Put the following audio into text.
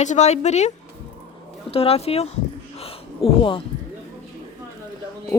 В вайбері? Фотографію. О!